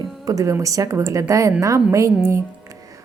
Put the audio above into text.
Подивимось, як виглядає на мені.